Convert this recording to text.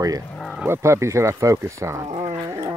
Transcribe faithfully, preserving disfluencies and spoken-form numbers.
You? What puppy should I focus on?